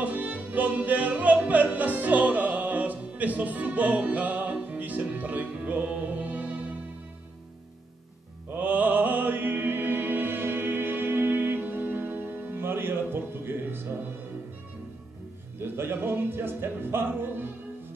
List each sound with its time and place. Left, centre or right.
0.0 s music: right
8.5 s music: right
15.6 s music: right